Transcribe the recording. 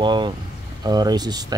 Resistance.